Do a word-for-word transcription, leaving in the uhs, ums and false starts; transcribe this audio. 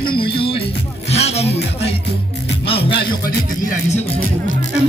Muyuli haba mura baitu maugali okodike mira gise.